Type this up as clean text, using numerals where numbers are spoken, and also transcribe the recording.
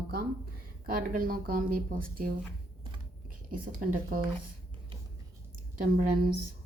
നോക്കാം, കാർഡുകൾ നോക്കാം. Be positive. Ace of Pentacles, Temperance.